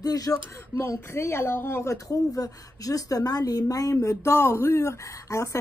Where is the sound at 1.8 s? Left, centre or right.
Left.